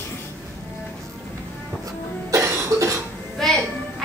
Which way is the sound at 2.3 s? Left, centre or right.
Right.